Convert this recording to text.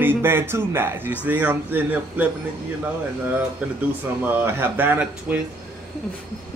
These Bantu knots, you see, I'm sitting there flipping it, you know, and finna do some Havana twist.